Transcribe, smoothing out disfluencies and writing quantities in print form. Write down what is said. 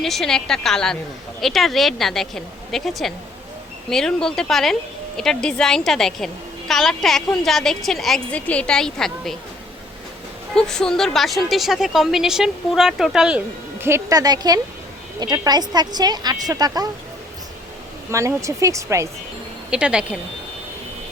Combination একটা colour, এটা red না, দেখেন, দেখেছেন, মেরুন বলতে পারেন। এটার ডিজাইনটা দেখেন, কালারটা এখন যা দেখছেন এক্স্যাক্টলি এটাই থাকবে। খুব সুন্দর বাসন্তীর সাথে কম্বিনেশন, পুরা টোটাল ঘেরটা দেখেন। এটার প্রাইস থাকছে 800 টাকা, মানে হচ্ছে ফিক্সড প্রাইস। এটা দেখেন।